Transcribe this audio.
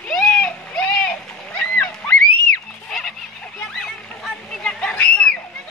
Siapa yang pesan ke Jakarta?